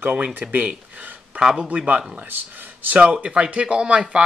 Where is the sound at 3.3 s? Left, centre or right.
Right.